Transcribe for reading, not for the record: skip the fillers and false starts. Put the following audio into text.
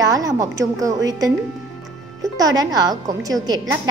Đó là một chung cư uy tín. Lúc tôi đến ở cũng chưa kịp lắp.